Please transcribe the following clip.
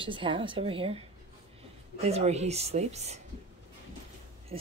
His house over here. This is where he sleeps.